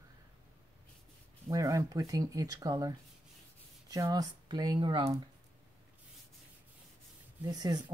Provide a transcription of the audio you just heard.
where I'm putting each color, just playing around. This is